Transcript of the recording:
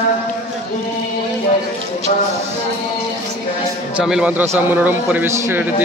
জামিল মাদ্রাসা মনোরম পরিবেশের।